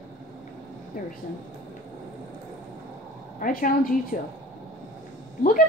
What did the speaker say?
Thurston. I challenge you to. Look at